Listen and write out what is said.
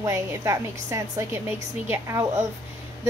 way, if that makes sense. Like, it makes me get out of the